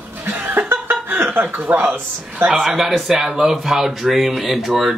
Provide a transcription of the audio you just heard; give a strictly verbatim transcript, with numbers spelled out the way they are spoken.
Gross. I, I gotta say, I love how Dream and George.